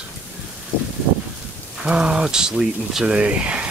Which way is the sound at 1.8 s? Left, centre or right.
Centre.